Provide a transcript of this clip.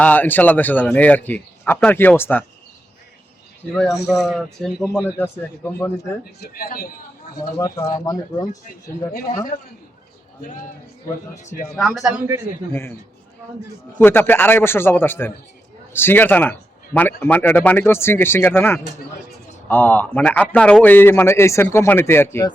ইনশাল্লাহ দেশে যাবেন, এই আর কি। আপনার কি অবস্থা? জি ভাই, আমরা সেম কোম্পানিতে আছি, একই কোম্পানিতে। আমার বাসা মানিকগঞ্জ, সিঙ্গার থানা। আমি কুয়েত আসছি। কুয়েত আপনি 2.5 বছর যাবত আসতেন, সিঙ্গার থানা, মানে মানে এটা মানিকগঞ্জ সিঙ্গার থানা। মানে আপনারও ওই মানে এই সেম কোম্পানিতে আর কি।